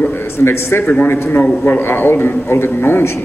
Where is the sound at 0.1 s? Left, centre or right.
Left.